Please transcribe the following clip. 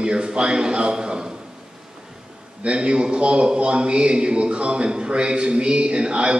Your final outcome. Then you will call upon me and you will come and pray to me, and I